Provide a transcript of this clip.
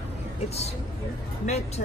It's meant to.